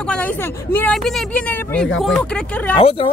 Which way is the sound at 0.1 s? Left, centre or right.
Centre.